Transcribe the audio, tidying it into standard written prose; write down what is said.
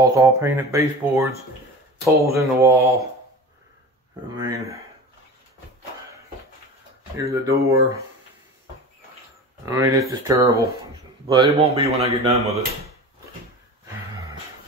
It's all painted baseboards, holes in the wall. I mean, here's the door. I mean, it's just terrible. But it won't be when I get done with it.